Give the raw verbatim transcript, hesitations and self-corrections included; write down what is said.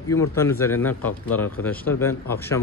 Yumurtanın üzerinden kalktılar arkadaşlar. Ben akşam